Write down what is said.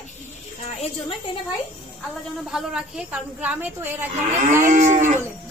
এর জন্যই, তাই না ভাই? আল্লাহ যেন ভালো রাখে, কারণ গ্রামে তো এর আগে অনেক বলে।